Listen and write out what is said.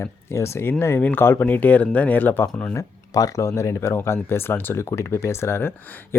என்ன நிவின் கால் பண்ணிகிட்டே இருந்தேன், நேரில் பார்க்கணுன்னு. பார்க்கில் வந்து ரெண்டு பேரும் உட்காந்து பேசலான்னு சொல்லி கூட்டிகிட்டு போய் பேசுகிறாரு.